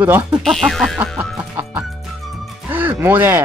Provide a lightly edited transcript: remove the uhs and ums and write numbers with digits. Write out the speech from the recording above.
ド。もうね、